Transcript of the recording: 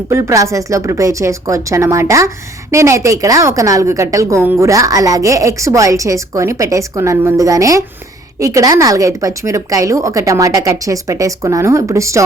Simple ప్రాసెస్లో prepare చేసుకోవచ్చు అన్నమాట. నేనైతే ఇక్కడ ఒక 4 కట్టలు గోంగూర అలాగే ఎగ్స్ బాయిల్ చేసుకొని పెట్టేసుకున్నాను ముందుగానే. ఇక్కడ 4-5 పచ్చిమిరపకాయలు, ఒక టమాటా కట్ చేసి పెట్టేసుకున్నాను. ఇప్పుడు స్టవ్